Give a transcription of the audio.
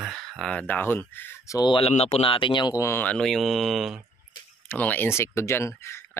Dahon. So alam na po natin yan kung ano yung mga insekto dyan.